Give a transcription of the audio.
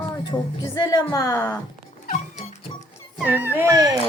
Çok güzel ama. Evet.